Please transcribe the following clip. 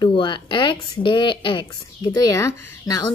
2x dx gitu ya. Nah,